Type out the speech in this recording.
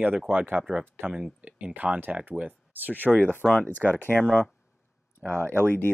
Other quadcopter I've come in contact with. So show you the front, it's got a camera, LED